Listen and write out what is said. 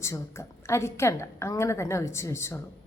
വെക്കാം. അരിക്കണ്ട, അങ്ങനെ തന്നെ ഒഴിച്ച് വെച്ചോളൂ.